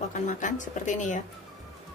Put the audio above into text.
Akan makan seperti ini ya.